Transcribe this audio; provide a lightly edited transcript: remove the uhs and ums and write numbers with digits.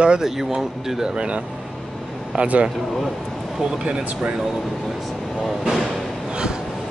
Are that you won't do that right now. Odds are. Do what? Pull the pin and spray it all over the place. Oh.